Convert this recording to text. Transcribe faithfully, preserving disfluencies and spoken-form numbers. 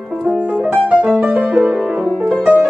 (no speech)